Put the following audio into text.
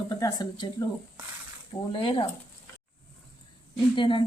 లేకపోతే అసలు చెట్లు పూలే రావు. ఇంతేనండి.